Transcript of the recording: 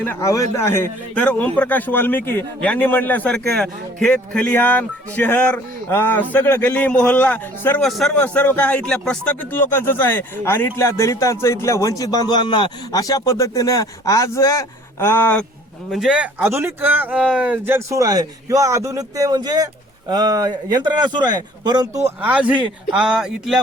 अवैध आहे. तर ओमप्रकाश वाल्मिकी यांनी म्हणल्यासारखं खेत खलिहान, शहर, सगळं गली मोहल्ला, सर्व सर्व सर्व काय इथल्या प्रस्थापित लोकांचंच आहे आणि इथल्या दलितांचं, इथल्या वंचित बांधवांना अशा पद्धतीनं आज म्हणजे आधुनिक जग सुरू आहे किंवा आधुनिकते म्हणजे यंत्रणा सुरू आहे, परंतु आजही इथल्या.